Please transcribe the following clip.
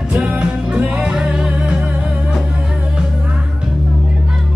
Time.